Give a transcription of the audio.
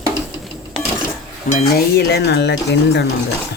இந்த நெய்யில் நல்லா கிண்டணும்.